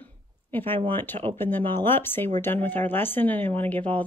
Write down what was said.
If I want to open them all up, say we're done with our lesson and I want to give all